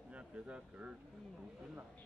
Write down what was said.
你看给它根儿都紧了。